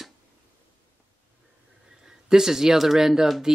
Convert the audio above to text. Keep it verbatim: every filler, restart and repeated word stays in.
This is the other end of the